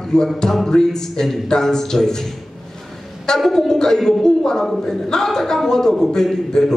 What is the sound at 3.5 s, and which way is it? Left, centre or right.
A man's voice, centre.